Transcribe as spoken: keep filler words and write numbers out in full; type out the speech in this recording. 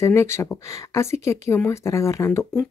Next. Así que aquí vamos a estar agarrando un